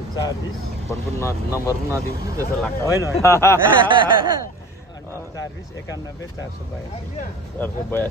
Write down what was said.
420। Phone पनि number पनि नदिउँ कि जस्तो लाग्छ। होइन, 420 91 482। 482।